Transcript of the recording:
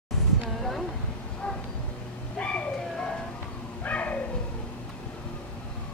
So.